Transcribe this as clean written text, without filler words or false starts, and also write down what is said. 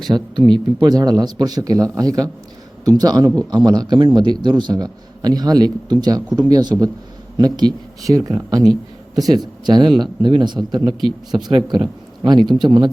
आयुष्यात तुम्ही पिंपळ झाडाला स्पर्श केला आहे का? तुमचा अनुभव आम्हाला कमेंटमध्ये जरूर सांगा आणि हा लेख तुमच्या कुटुंबियांसोबत नक्की शेअर करा आणि तसेच चॅनलला नवीन असाल तर नक्की सबस्क्राईब करा आणि तुमच्या मनात.